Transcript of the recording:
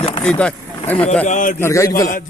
အေးတိုင်းအဲ့မှာတိုင်းနောက်တကကြီးဒီဘက်လာ။